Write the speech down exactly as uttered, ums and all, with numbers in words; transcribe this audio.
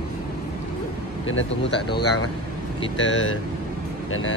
Kena tunggu tak ada orang lah. Kita kena.